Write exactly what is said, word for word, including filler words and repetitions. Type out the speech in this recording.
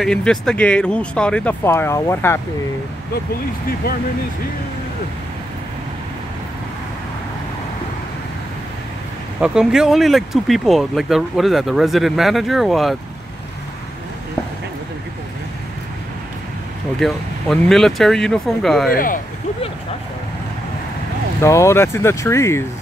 Investigate who started the fire, what happened. The police department is here. How come get only like two people? Like the, what is that, the resident manager or what? Okay, one military uniform guy. Yeah, it could be a trash fire. No, that's in the trees.